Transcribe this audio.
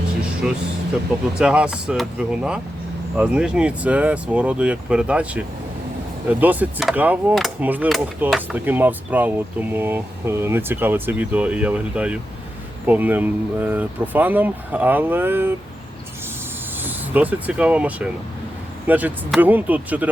Чи щось. Тобто це газ двигуна, а з нижньої це свого роду як передачі. Досить цікаво, можливо, хтось таким мав справу, тому не цікаве це відео і я виглядаю повним профаном, але досить цікава машина. Значить, двигун тут 4.